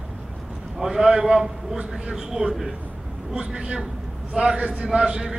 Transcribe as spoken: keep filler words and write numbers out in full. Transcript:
Бажаю вам успіхів в службі, успіхів в захисті нашої.